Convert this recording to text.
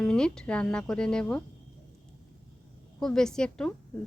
Minute রান্না করে নেব। খুব বেশি একটু।